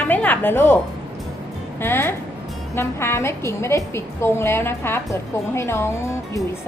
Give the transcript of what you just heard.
ไม่หลับเหรอลูก ฮะ นำพาแม่กิ่งไม่ได้ปิดกรงแล้วนะคะ เปิดกรงให้น้องอยู่อิส